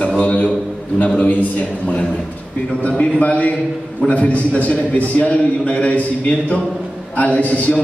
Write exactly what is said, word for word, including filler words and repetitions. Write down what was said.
Desarrollo de una provincia como la nuestra. Pero también vale una felicitación especial y un agradecimiento a la decisión.